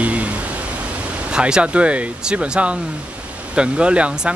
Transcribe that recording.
排一下队，基本上等个两三。